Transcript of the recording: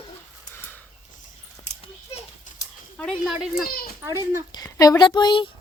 അവിടെ ഇരുന്നോ, അവിടെ ഇരുന്നോ, അവിടെ ഇരുന്നോ. എവിടെ പോയി?